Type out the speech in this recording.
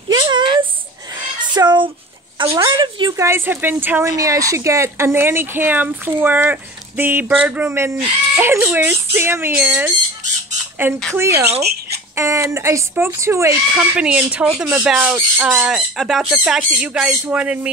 Yes. So a lot of you guys have been telling me I should get a Nannycam for the bird room and where Sammy is and Cleo. And I spoke to a company and told them about the fact that you guys wanted me